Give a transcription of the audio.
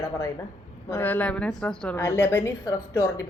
പറയുന്ന Lebanese restaurant. Lebanese restaurant.